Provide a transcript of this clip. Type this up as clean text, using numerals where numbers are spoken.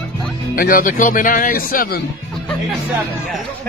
And go, they call me 987. 87, yeah.